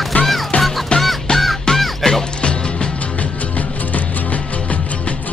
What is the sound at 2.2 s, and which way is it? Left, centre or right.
Music, left.